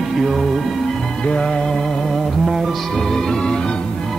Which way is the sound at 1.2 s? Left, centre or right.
Centre.